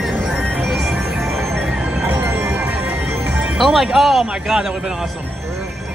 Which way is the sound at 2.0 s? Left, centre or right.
Right.